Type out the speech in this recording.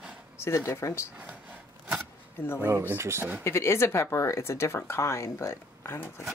See the difference in the leaves? Oh, interesting. If it is a pepper, it's a different kind, but I don't think.